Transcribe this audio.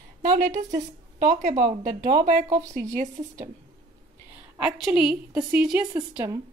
Now let us just talk about the drawback of CGS system. Actually, the CGS system